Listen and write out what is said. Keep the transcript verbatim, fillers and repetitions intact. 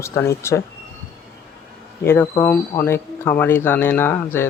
ব্যবস্থা নিচ্ছে। এরকম অনেক খামারি জানে না যে।